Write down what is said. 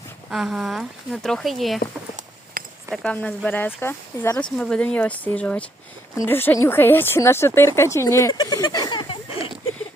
Ага, ну трохи є. Ось така в нас березка. І зараз ми будемо його сіжувати. Андрюша нюхає, чи наша тирка, чи ні.